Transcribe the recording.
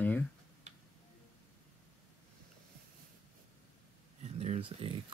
And there's a